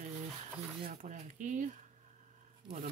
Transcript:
Ya por aquí. Bueno,